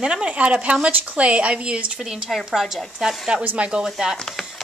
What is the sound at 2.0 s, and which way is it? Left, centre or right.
A woman's voice, centre.